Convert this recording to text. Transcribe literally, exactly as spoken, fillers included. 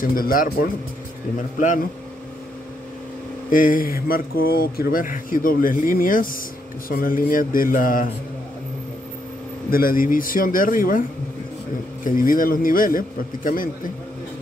Del árbol, primer plano. Eh, marco, quiero ver aquí dobles líneas, que son las líneas de la de la división de arriba, que dividen los niveles prácticamente.